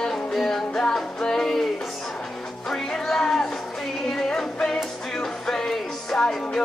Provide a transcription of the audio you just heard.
In that place, free at last, meeting face to face. I am your.